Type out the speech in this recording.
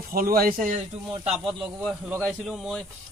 Follow আহিছে। এইটো মই টাবত লগাইছিলোঁ মই।